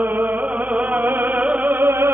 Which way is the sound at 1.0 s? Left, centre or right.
Right.